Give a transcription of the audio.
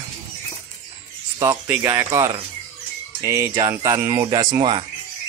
Stok 3 ekor. Ini jantan muda semua.